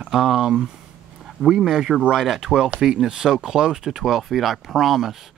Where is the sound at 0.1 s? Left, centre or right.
Centre.